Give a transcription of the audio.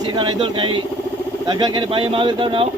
Sikan idol kay daghan kay payamawir karon.